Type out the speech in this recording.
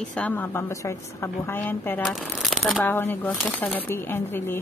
Sa mga pampaswerte sa kabuhayan, pera, trabaho, negosyo, salapi, and relationship.